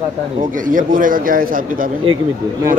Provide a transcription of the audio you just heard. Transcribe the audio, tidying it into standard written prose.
Okay, ये पूरे का क्या हिसाब किताब है? एक मिनट।